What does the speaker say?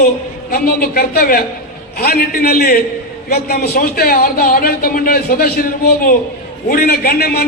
ನಮ್ಮದೊಂದು ಕರ್ತವ್ಯ. ಆ ನಿಟ್ಟಿನಲ್ಲಿ ಇವತ್ತು ನಮ್ಮ ಸಂಸ್ಥೆಯ ಅರ್ಧ ಆಡಳಿತ ಮಂಡಳಿ ಸದಸ್ಯರಿರ್ಬೋದು, ಊರಿನ ಗಣ್ಯಮಾನ್ಯ.